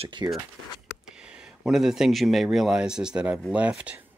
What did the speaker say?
Secure. One of the things you may realize is that I've left